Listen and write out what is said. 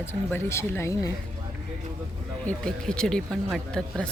अजून बरीचशी लाईन आहे. इथे खिचडी पण वाटतात.